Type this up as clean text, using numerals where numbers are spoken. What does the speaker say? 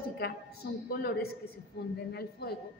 Son colores que se funden al fuego.